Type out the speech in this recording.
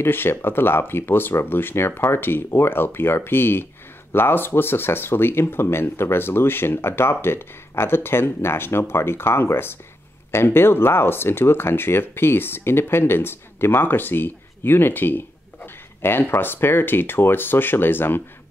Leadership of the Lao People's Revolutionary Party, or LPRP, Laos will successfully implement the resolution adopted at the 10th National Party Congress and build Laos into a country of peace, independence, democracy, unity, and prosperity towards socialism.